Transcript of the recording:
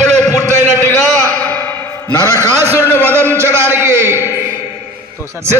పూర్తయినట్టుగా నరకాసురుని వధించడానికి.